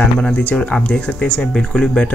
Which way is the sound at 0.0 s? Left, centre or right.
Left.